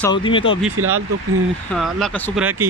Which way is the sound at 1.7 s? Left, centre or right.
Centre.